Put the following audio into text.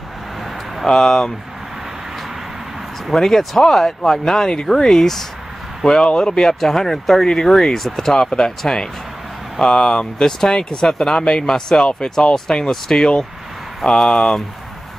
When it gets hot, like 90 degrees, well, it'll be up to 130 degrees at the top of that tank. This tank is something I made myself. It's all stainless steel.